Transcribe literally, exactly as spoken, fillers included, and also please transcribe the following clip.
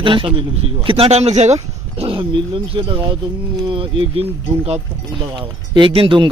रास्ता मिलम से। कितना टाइम लग जाएगा? मिलम से लगाओ तुम एक दिन दूंगा लगाओ। एक दिन दूंगा।